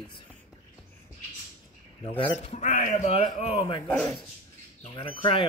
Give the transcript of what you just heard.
Don't gotta cry about it. Oh my goodness. Don't gotta cry.